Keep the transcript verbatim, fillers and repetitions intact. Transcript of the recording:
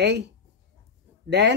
Okay. Then,